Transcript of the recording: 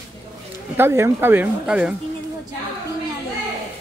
Está bien, está bien, está bien. Sí me dijo echarle piña, le dije.